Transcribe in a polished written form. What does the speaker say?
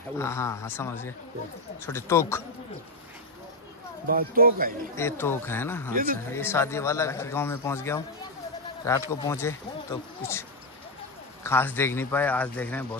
हाँ हाँ हाँ, समझ गए। छोटे तोक। तोक है। ये तोक है ना। हाँ, अच्छा, ये शादी वाला गांव में पहुंच गया हूँ। रात को पहुंचे तो कुछ खास देख नहीं पाए, आज देख रहे हैं बहुत।